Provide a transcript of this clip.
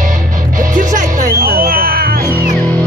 Поддержать, наверное, надо, да.